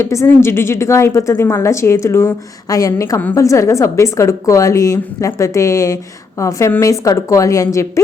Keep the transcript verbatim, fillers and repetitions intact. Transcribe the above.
చెప్పేసి నేను జిడ్డు జిడ్డుగా అయిపోతుంది మళ్ళీ చేతులు, అవన్నీ కంపల్సరిగా సబ్బేసి కడుక్కోవాలి, లేకపోతే ఫెమ్మేసి కడుక్కోవాలి అని చెప్పి.